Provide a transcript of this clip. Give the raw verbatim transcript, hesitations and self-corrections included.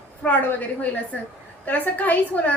Fraud वगैरे होईल असं. तर असं काहीच होणार.